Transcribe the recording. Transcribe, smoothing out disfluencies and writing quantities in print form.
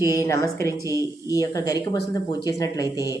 నమస్కరించి ఈ యొక్క గరిక పూసలతో పూజ చేసినట్లయితే.